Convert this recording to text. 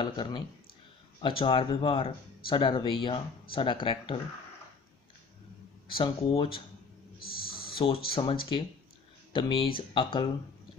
गल्ल करनी। आचार व्यवहार, साढ़ा रवैया, साढ़ा करैक्टर। संकोच, सोच समझ के। तमीज़, अकल।